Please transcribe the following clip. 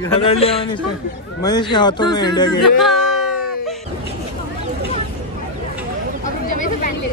पकड़ लिया मनीष ने, मनीष के हाथों में इंडिया गेट।